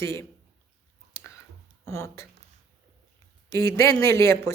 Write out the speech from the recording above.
От. І йде нелепость.